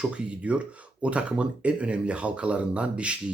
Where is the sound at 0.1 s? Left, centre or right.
Right.